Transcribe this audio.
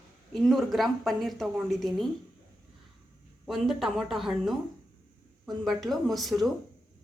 200 gram paneer ತೊಗೊಂಡಿದ್ದೀನಿ, ಒಂದು tomato ಹಣ್ಣು, ಒಂದು ಬಟ್ಲು ಮೊಸರು.